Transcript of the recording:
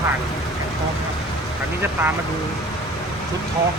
ผ่านแผง torque ครับคราวนี้จะพามาดู ชุด torque.